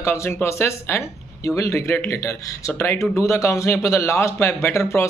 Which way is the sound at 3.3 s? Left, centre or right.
Left.